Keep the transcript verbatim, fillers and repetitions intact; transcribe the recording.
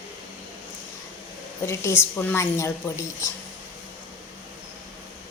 ഒരു ടീസ്പൂൺ മഞ്ഞൾപ്പൊടി.